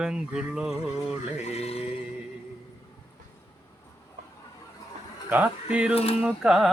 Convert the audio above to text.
കാത്തിരുന്നു.